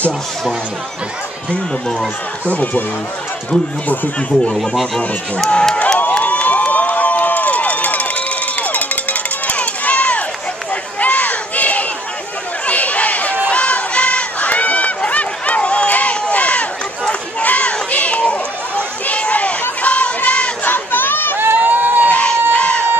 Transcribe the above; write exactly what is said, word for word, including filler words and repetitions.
Stopped by a tandem of several players, including number fifty-four, Lamont Robinson.